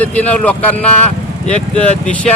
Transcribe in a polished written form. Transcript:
पद्धतीनं लोकांना एक दिशा.